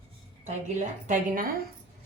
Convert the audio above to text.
తగిన.